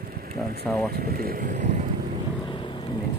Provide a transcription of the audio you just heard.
Dan sawah seperti itu. Ini.